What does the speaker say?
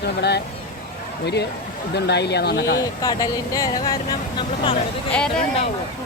ഇവിടെ ഒരു ഇതുണ്ടായില്ല എന്ന് പറഞ്ഞ കടലിന്റെ കാരണം നമ്മൾ പറഞ്ഞത് കേൾക്കുന്നുണ്ടാവും.